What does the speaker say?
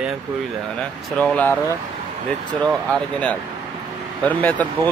Ham ko'ringlar, mana chiroqlari, led chiroq original. 1 metr.